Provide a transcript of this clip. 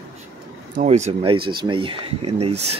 Always amazes me in these